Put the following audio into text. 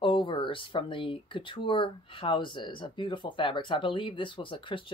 Overs from the couture houses of beautiful fabrics. I believe this was a